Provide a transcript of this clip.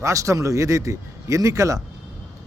రాష్ట్రంలో ఏదైతే ఎన్నికల